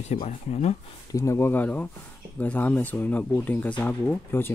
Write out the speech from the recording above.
ဖြစ်ပါတယ်ခင်ဗျာနော်။ဒီနှစ်ကွက်ကတော့ကစားမယ်ဆိုရင်တော့ပိုတင်ကစားဖို့ပြောချင်။